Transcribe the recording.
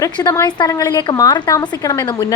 സുരക്ഷിതമായ സ്ഥലങ്ങളിലേക്ക് മാറി താമസിക്കണമെന്ന്.